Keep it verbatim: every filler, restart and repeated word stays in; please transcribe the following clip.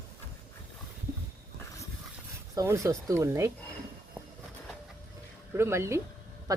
Sounds వస్తూ ఉన్నాయి. ఇప్పుడు మళ్ళీ.